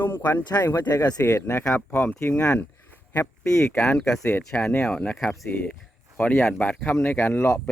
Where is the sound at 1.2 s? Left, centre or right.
Left.